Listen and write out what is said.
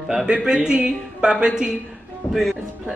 Bippity boppity boo.